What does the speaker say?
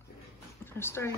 I'm starting.